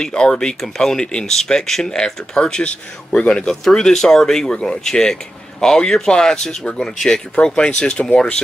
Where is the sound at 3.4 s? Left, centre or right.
Centre.